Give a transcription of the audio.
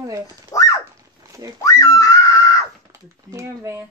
They're cute. Here, Van.